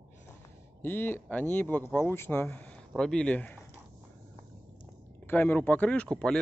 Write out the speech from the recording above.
И они благополучно пробили камеру покрышку, полезли.